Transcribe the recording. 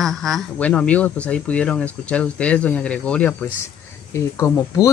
Ajá. Bueno, amigos, pues ahí pudieron escuchar ustedes, doña Gregoria, pues como pudo.